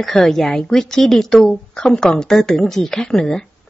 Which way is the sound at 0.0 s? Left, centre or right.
Centre.